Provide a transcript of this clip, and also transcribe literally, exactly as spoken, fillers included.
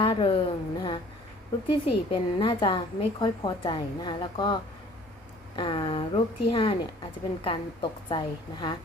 าเริงนะคะ รูปที่ สี่ เป็นน่าจะไม่ค่อยพอใจนะคะ แล้วก็ รูปที่ห้าเนี่ยอาจจะเป็นการตกใจนะคะ